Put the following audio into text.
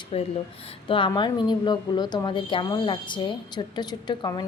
করে দিল। তো আমার মিনি ব্লগগুলো তোমাদের কেমন লাগছে ছোট্ট ছোট্ট কমেন্ট।